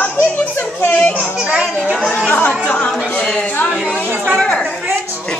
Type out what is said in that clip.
I'll give you some cake. Ryan, did you put Oh, Dominic. Here.